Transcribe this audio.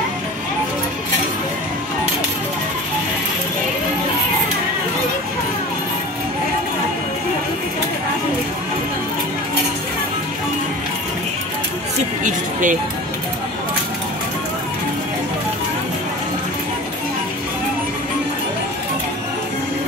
Super easy to play.